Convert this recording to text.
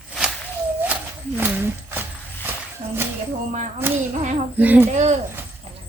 น้องดีก็โทรมาเอาหมี่มาให้เขากินเด้อ.